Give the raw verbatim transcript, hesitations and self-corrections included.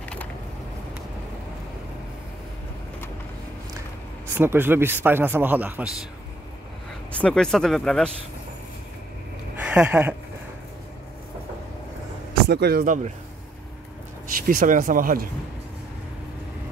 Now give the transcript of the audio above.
Snukuś lubi spać na samochodach, patrzcie. Snukuś, co ty wyprawiasz? Snukuś jest dobry. Śpi sobie na samochodzie.